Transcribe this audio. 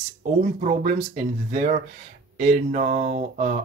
own problems and their